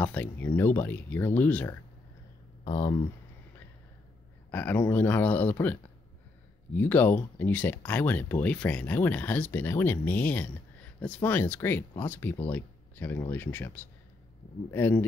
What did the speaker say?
Nothing. You're nobody. You're a loser. I don't really know how to put it. You go and you say, I want a boyfriend. I want a husband. I want a man. That's fine. That's great. Lots of people like having relationships. And